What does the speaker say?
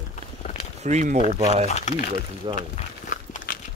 Free Mobile. Wie soll ich schon sagen?